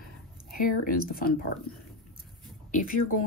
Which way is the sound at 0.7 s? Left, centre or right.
Left.